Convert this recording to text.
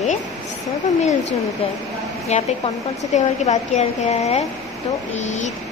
सब मिलजुल कर। यहाँ पे कौन कौन से त्यौहार की बात किया गया है? तो ईद।